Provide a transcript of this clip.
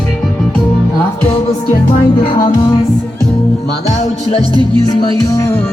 Avtobus kelmaydi hanuz, mana uchrashdik yuzma yuz.